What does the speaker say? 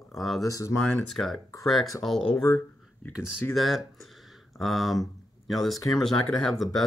This is mine. It's got cracks all over. You can see that. You know, this camera's not going to have the best.